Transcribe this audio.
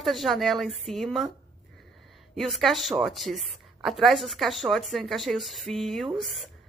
De janela em cima e os caixotes. Atrás dos caixotes eu encaixei os fios.